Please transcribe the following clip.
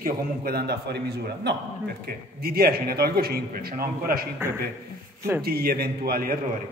Comunque di andare fuori misura? No, perché di 10 ne tolgo 5, ce n'ho ancora 5 per tutti gli eventuali errori.